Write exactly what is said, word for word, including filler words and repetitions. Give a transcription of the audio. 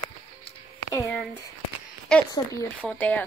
And it's a beautiful day.